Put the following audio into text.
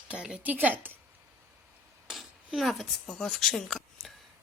Cztery tikety. Nawet spoko skrzynka.